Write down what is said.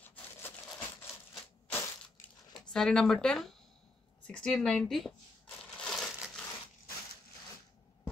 Saree number 10, 1690.